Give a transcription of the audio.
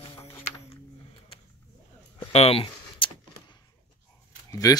This